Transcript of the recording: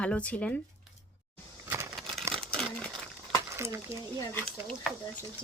ভালো ছিলেন। ইয়া গেছে, ওষুধ আছে।